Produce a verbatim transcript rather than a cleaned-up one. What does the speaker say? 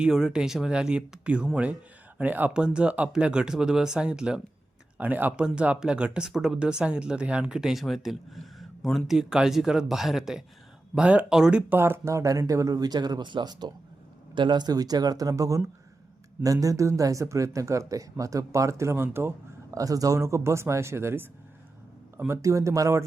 एवढी टेन्शनमध्ये आली आहे पिहूमुळे आणि आपण जर आपल्या घटस्फोटाबद्दल सांगितलं आणि आपण जर आपल्या घटस्फोटाबद्दल सांगितलं तर हे आणखी टेन्शनमध्ये येतील, म्हणून ती काळजी करत बाहेर येते. बाहेर ऑलरेडी पार्थ ना डायनिंग टेबलवर विचार करत बसला असतो. त्याला असं विचार करताना बघून नंदिनी तिथून जायचा प्रयत्न करते, मात्र पार्थ तिला म्हणतो, असं जाऊ नको, बस माझ्या शेजारीच. मग ती म्हणते, मला वाटलं.